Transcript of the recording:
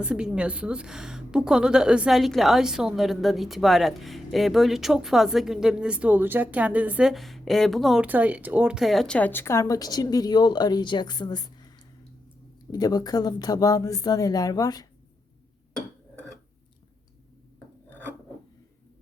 Bilmiyorsunuz. Bu konuda özellikle ay sonlarından itibaren böyle çok fazla gündeminizde olacak. Kendinize bunu ortaya açığa çıkarmak için bir yol arayacaksınız. Bir de bakalım tabağınızda neler var.